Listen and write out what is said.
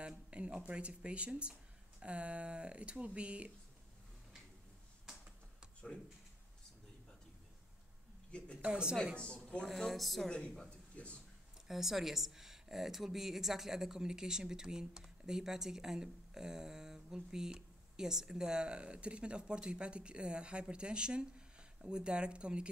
In operative patients. It will be Sorry? The hepatic vein. Yeah, it Sorry. connects portal Sorry. with the hepatic. Yes. Sorry, yes. It will be exactly at the communication between the hepatic and will be, yes, in the treatment of portohepatic hypertension with direct communication.